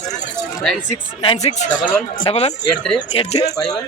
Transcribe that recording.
96. 96. 11. 11. 83. 83. 51.